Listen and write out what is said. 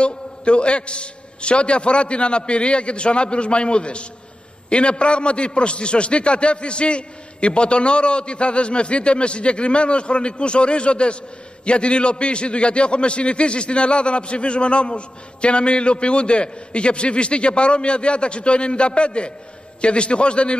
Του 6 σε ό,τι αφορά την αναπηρία και τις ανάπηρους μαϊμούδες. Είναι πράγματι προς τη σωστή κατεύθυνση υπό τον όρο ότι θα δεσμευτείτε με συγκεκριμένους χρονικούς ορίζοντες για την υλοποίηση του, γιατί έχουμε συνηθίσει στην Ελλάδα να ψηφίζουμε νόμους και να μην υλοποιούνται. Είχε ψηφιστεί και παρόμοια διάταξη το 1995 και δυστυχώς δεν